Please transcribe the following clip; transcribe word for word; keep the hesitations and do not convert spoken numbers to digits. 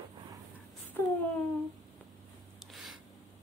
Stop.